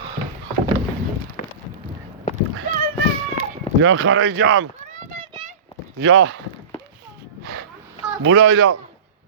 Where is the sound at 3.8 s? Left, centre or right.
Right.